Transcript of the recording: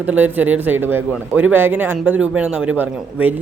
ഒരു ചെറിയൊരു സൈഡ് ബാഗുമാണ്. ഒരു ബാഗിന് 50 രൂപയാണെന്ന് അവർ പറഞ്ഞു. വലിയ.